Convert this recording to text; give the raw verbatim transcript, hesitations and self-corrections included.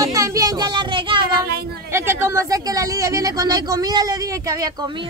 Yo también ya la regaba. Es que como sé que la Lidia viene cuando hay comida, le dije que había comida.